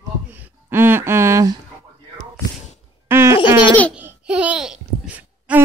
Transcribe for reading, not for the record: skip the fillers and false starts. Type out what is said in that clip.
Mm-mm. Mm-mm.